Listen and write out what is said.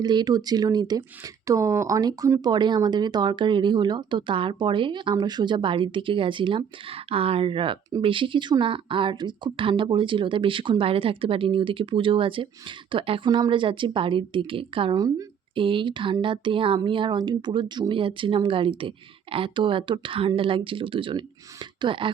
Late হচ্ছিলো নিতে। তো অনেকক্ষণ পরে আমাদের তড়কা রেডি হলো। তো তারপরে আমরা সোজা বাড়ির দিকে গেছিলাম। আর বেশি কিছু না, আর খুব ঠান্ডা পড়েছিল, তাই বেশিক্ষণ বাইরে থাকতে পারিনি, ওদিকে পুজোও আছে। তো এখন আমরা যাচ্ছি বাড়ির দিকে, কারণ এই ঠান্ডাতে আমি আর অঞ্জন পুরো জমে যাচ্ছিলাম গাড়িতে, এত এত ঠান্ডা লাগছিল দুজনে। তো।